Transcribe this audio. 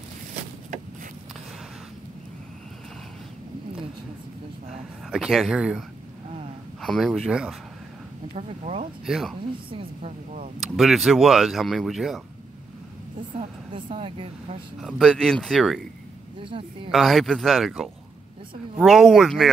I didn't get a chance to finish my last. I can't hear you. How many would you have? In a perfect world? Yeah. There's no such thing as a perfect world. But if there was, how many would you have? That's not a good question. But in theory. There's no theory. A hypothetical. There's some people Roll with me.